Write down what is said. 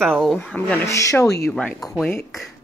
So I'm going to show you right quick.